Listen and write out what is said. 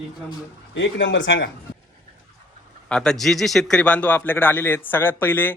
एक नंबर सांगा. आता जे जे शेतकरी बांधव आपल्याकडे आलेले आहेत, सगळ्यात पहिले.